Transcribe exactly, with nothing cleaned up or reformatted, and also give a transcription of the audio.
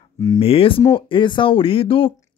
Mesmo exaurido,